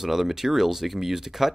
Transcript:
And other materials, it can be used to cut